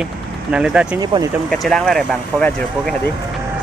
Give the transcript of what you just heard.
Nangli ta chinipo netum kachelang vere bang pho vet jirpo ke hedi.